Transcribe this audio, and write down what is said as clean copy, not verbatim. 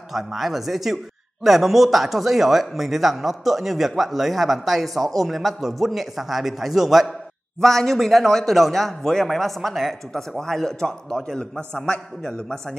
Thoải mái và dễ chịu. Để mà mô tả cho dễ hiểu ấy, mình thấy rằng nó tựa như việc các bạn lấy hai bàn tay xó ôm lên mắt rồi vuốt nhẹ sang hai bên thái dương vậy. Và như mình đã nói từ đầu nhá, với em máy massage mắt này chúng ta sẽ có hai lựa chọn, đó là lực massage mạnh cũng như là lực massage nhẹ.